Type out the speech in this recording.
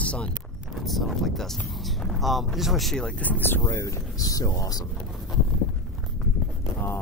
Sun up like this. I just want to show you, like, this road is so awesome.